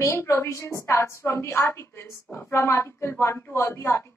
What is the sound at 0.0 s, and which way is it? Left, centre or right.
A woman's voice, left.